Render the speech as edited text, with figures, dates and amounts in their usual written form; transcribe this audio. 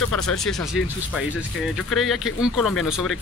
Para saber si es así en sus países, que yo creía que un colombiano sobre